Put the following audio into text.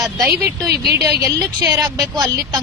ದಯವಿಟ್ಟು ಈ ವಿಡಿಯೋ ಎಲ್ಲಿಗೆ ಶೇರ್ ಆಗ್ಬೇಕು ಅಲ್ಲಿ.